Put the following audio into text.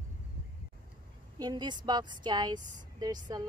In this box, guys, there's a